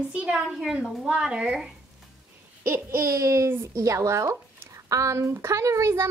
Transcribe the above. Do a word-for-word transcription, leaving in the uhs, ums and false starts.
You see down here in the water, it is yellow. Um, kind of resembles